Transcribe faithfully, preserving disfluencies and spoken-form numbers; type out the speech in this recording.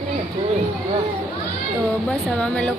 તો બસ હવે અમે લોકો.